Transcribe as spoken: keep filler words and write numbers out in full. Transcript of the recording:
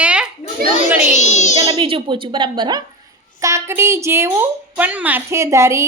ડુંગળી. ચલો, બીજું પૂછું, બરાબર? હા, કાકડી જેવું પણ માથે ધારી.